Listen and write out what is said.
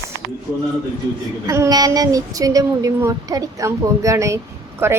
അങ്ങനെ നിച്ചുവിന്റെ മുടി മൊട്ടടിക്കാൻ പോകുകയാണ്. കുറേ.